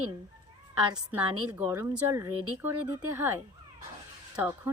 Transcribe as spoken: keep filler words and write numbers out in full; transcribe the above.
আর স্নানের গরম জল রেডি করে দিতে হয়, তখন।